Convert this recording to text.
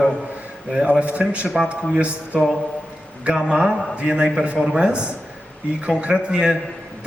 Ale w tym przypadku jest to gama DNA Performance i konkretnie.